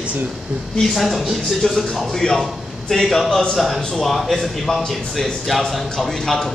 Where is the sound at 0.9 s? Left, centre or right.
Centre.